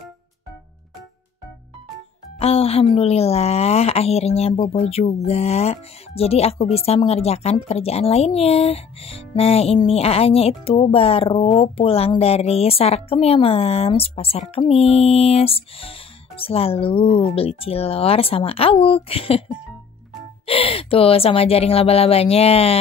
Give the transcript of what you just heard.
Alhamdulillah, akhirnya bobo juga. Jadi aku bisa mengerjakan pekerjaan lainnya. Nah, ini AA-nya itu baru pulang dari Sarkem ya, Mams, Pasar Kemis. Selalu beli cilor sama awuk. Tuh, sama jaring laba-labanya.